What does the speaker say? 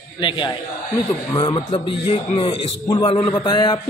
लेके आए। नहीं तो मतलब ये स्कूल वालों ने बताया आपको?